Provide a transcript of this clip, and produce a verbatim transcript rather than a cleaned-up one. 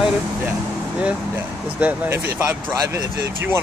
Yeah. Yeah? Yeah. It's that nice? If, if I'm driving, if, if you want.